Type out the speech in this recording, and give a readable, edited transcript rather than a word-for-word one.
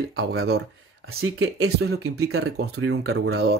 Ahogador. Así que esto es lo que implica reconstruir un carburador.